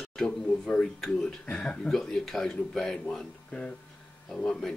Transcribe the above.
Of them were very good. You've got the occasional bad one. Yeah. I won't mention.